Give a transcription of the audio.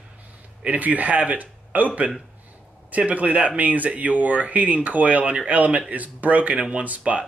And if you have it open, typically that means that your heating coil on your element is broken in one spot.